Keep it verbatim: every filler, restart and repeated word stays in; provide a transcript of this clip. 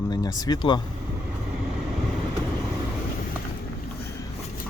Світла.